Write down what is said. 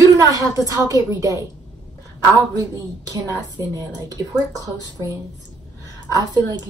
You do not have to talk every day. I really cannot stand that. Like, if we're close friends, I feel like